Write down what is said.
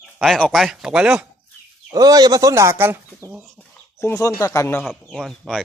ไปออกไปออกไปเร็ว เอออย่ามาส้นด่ากัน คุ้มส้นตะกันนะครับว่าหน่อย